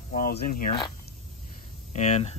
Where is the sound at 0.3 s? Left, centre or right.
Left.